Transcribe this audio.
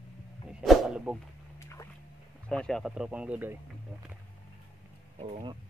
Hindi siya nakalubog. Saan siya, katropang Dudoy? Oo nga.